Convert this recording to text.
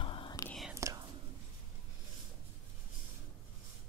Dietro.